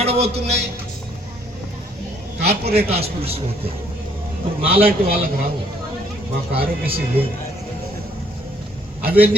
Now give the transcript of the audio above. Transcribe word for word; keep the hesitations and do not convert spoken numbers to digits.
పోతున్నాయి? Corporate hospitals పోతాయి. ఇప్పుడు మాలాంటి వాళ్ళకి రావు, మాకు ఆరోగ్యశ్రీ లేదు. అవన్నీ.